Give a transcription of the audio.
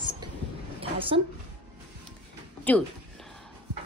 Chasm? Dude.